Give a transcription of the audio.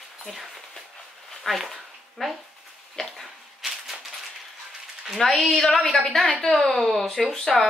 Mira, ahí está, ¿veis? Ya está. No hay dolor, mi capitán, esto se usa.